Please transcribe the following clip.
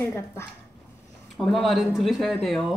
같다. 엄마 말은 들으셔야 돼요.